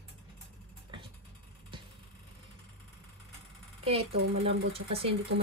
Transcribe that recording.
Kaya ito, malambot siya kasi hindi ko